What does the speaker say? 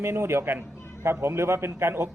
เมนูเดียวกันครับผมหรือว่าเป็นการอบ